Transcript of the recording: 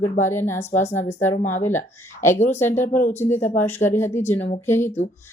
બારિયા અને આસપાસના વિસ્તારોમાં આવેલા એગ્રો સેન્ટર પર ઓચિંતી તપાસ કરી હતી, જેનો મુખ્ય હેતુ